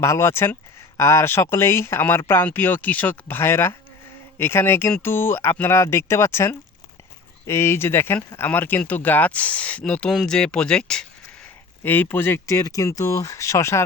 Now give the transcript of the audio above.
ভালো আছেন। আর সকলেই আমার প্রাণপ্রিয় কৃষক ভাইয়েরা, এখানে কিন্তু আপনারা দেখতে পাচ্ছেন, এই যে দেখেন আমার কিন্তু গাছ, নতুন যে প্রজেক্ট, এই প্রজেক্টের কিন্তু শশার।